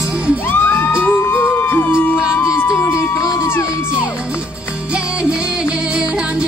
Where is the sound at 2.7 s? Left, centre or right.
Left.